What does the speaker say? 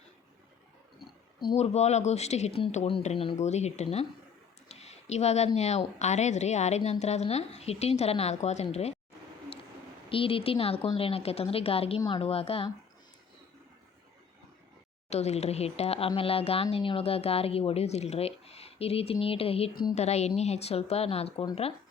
3 bowl ಆಗೋಷ್ಟು ಹಿಟ್ಟನ್ನು ತೊಗೊಂಡ್ರಿ ನಾನು ಗೋಧಿ ಹಿಟ್ಟನ್ನು. ಇವಾಗ ಅದನ್ನ ಆರೇದ್ರಿ, ಆರಿದ ನಂತರ ಅದನ್ನು ಹಿಟ್ಟಿನ ಥರ ನಾದ್ಕೋತೀನಿ ರೀ. ಈ ರೀತಿ ನಾದ್ಕೊಂಡ್ರೆ ಏನಾಕೈತಂದ್ರೆ ಗಾರ್ಗಿ ಮಾಡುವಾಗ ತೋದಿಲ್ಲ ರೀ ಹಿಟ್ಟು. ಆಮೇಲೆ ಗಾಂಧಿ ಎಣ್ಣೆ ಒಳಗೆ ಗಾರ್ಗಿ ಒಡೆಯೋದಿಲ್ಲ ರೀ. ಈ ರೀತಿ ನೀಟಾಗಿ ಹಿಟ್ಟಿನ ಥರ ಎಣ್ಣೆ ಹೆಚ್ಚಿ ಸ್ವಲ್ಪ ನಾದ್ಕೊಂಡ್ರೆ.